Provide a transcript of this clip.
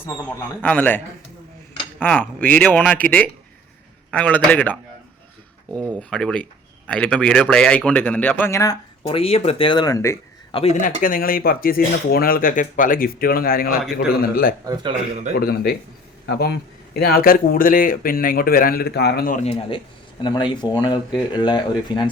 എന്ന് പറഞ്ഞ മോഡലാണ്. ആണല്ലേ? ആ വീഡിയോ ഓൺ ആക്കിയിട്ട് ആ വെള്ളത്തിലേക്ക് ഇടാം. ഓ, അടിപൊളി. അതിലിപ്പം വീഡിയോ പ്ലേ ആയിക്കൊണ്ടിരിക്കുന്നുണ്ട്. അപ്പോൾ ഇങ്ങനെ കുറേ പ്രത്യേകതകളുണ്ട്. അപ്പോൾ ഇതിനൊക്കെ നിങ്ങൾ ഈ പർച്ചേസ് ചെയ്യുന്ന ഫോണുകൾക്കൊക്കെ പല ഗിഫ്റ്റുകളും കാര്യങ്ങളൊക്കെ കൊടുക്കുന്നുണ്ട് അല്ലേ? ഗിഫ്റ്റുകൾ നൽകുന്നുണ്ട്. കൊടുക്കുന്നുണ്ട്. അപ്പം ഇത് ആൾക്കാർ കൂടുതൽ പിന്നെ ഇങ്ങോട്ട് വരാനുള്ളൊരു കാരണം എന്ന് പറഞ്ഞു കഴിഞ്ഞാൽ നമ്മളെ ഈ ഫോണുകൾക്ക് ഉള്ള ഒരു ഫിനാൻസ്.